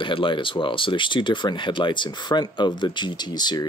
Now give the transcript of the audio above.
The headlight as well. So there's two different headlights in front of the GT series.